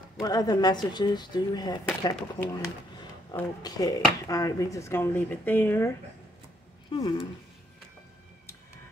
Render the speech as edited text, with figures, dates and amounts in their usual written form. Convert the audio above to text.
What other messages do you have for Capricorn? Okay. All right, we just gonna leave it there.